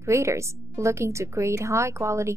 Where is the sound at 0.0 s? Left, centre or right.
Right.